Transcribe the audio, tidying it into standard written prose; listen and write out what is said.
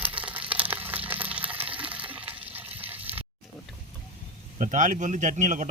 இப்போ தாளிப்பு வந்து சட்னியில் கொட்ட.